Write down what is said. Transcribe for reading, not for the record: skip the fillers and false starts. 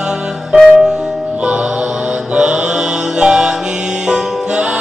Manalangin ka.